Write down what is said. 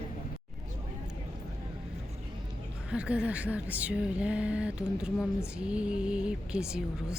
Arkadaşlar, biz şöyle dondurmamızı yiyip geziyoruz.